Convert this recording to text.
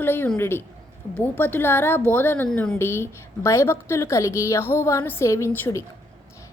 ఉండుడి. భూపతులారా, బోధ నొందుడి, భయభక్తులు కలిగి యెహోవాను సేవించుడి.